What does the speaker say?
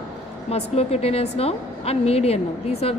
Musculocutaneous nerve and median nerve. These are